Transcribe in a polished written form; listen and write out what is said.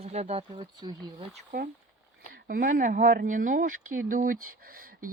Розглядати оцю гілочку. У мене гарні ножки йдуть.